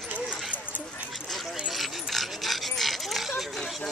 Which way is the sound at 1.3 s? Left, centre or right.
Centre.